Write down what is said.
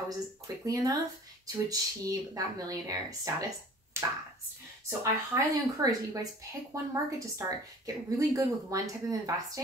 Houses quickly enough to achieve that millionaire status fast. So I highly encourage that you guys pick one market to start, get really good with one type of investing.